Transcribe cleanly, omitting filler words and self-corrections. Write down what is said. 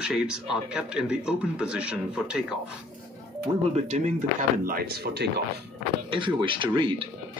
Shades are kept in the open position for takeoff. We will be dimming the cabin lights for takeoff. If you wish to read,